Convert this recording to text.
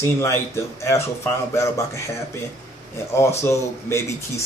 Seem like the actual final battle about to happen, and also maybe.